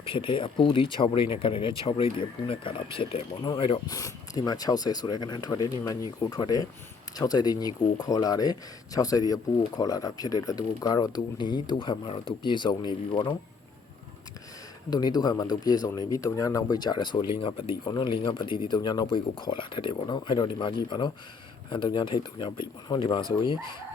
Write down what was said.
ဖြစ်တယ်အပူဒီ6 break နဲ့ကတ်နေတယ်6 break ဒီအပူနဲ့ကတ်တာဖြစ်တယ်ပေါ့နော်အဲ့တော့ဒီမှာ60ဆိုတဲ့ဂဏန်းထွက်တယ်ဒီမှာညီကိုထွက်တယ်60ဒီညီကိုခေါ်လာတယ်60ဒီအပူကိုခေါ်လာတာဖြစ်တဲ့အတွက်သူကတော့သူနီးသူ့ဟန်မှာတော့သူပြည့်စုံနေပြီပေါ့နော်သူနီးသူ့ဟန်မှာသူပြည့်စုံနေပြီ။တုံညာနောက်ပိတ်ကြတယ်ဆိုလင်းကပတိပေါ့နော်လင်းကပတိဒီတုံညာနောက်ပိတ်ကိုခေါ်လာတတ်တယ်ပေါ့နော်အဲ့တော့ဒီမှာကြည့်ပါနော်အဲတုံညာထိတ်တုံညာပိတ်ပေါ့နော်ဒီမှာဆိုရင်။